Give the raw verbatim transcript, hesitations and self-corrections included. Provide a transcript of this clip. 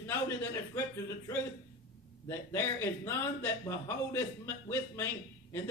Noted in the scriptures of truth that there is none that beholdeth with me in.